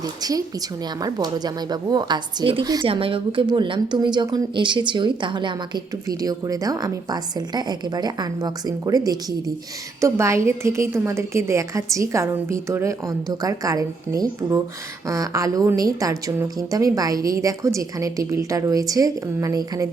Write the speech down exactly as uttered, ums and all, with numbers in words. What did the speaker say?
দেখছি পিছনে আমার বড় জামাইবাবুও আসছে। এদিকে জামাইবাবুকে বললাম, তুমি যখন এসেছোই তাহলে আমাকে একটু ভিডিও করে দাও, আমি পার্সেলটা একেবারে আনবক্সিং করে দেখিয়ে দিই। তো বাইরে থেকেই তোমাদেরকে দেখাচ্ছি, কারণ ভিতরে অন্ধকার, কারেন্ট নেই, পুরো আলোও নেই, তার জন্য কিন্তু আমি বাইরেই দেখো যেখানে টেবিলটা রয়েছে, মানে এখানে।